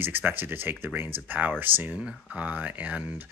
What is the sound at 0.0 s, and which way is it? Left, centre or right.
Speech, right.